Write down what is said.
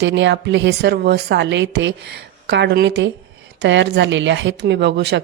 आपले हे सर्व साले इथे काढून इथे तयार झालेले आहे. तुम्ही बघू शकता.